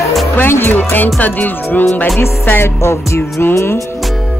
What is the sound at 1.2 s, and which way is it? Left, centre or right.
Music, left.